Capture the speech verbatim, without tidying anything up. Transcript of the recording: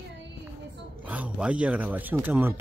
Wow, vaya grabación que hemos